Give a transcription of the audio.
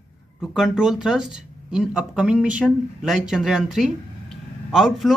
to control thrust in upcoming mission like Chandrayaan 3. Outflow.